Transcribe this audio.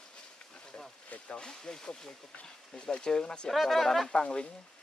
គេត យាយគប់យាយគប់ នេះស្បែកជើងណាសៀកបារនំប៉័ងវិញ។